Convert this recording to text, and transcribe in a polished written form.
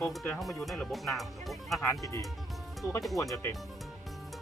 แต่เขามาอยู่ในระบบน้ำระบบอาหารที่ดี ตัวเขาจะอ้วนจะเต็ม